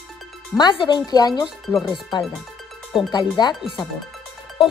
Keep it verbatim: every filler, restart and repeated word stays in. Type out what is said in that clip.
Más de veinte años lo respaldan, con calidad y sabor.